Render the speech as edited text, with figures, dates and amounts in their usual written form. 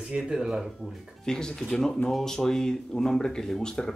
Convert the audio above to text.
Presidente de la República. Fíjese que yo no soy un hombre que le guste.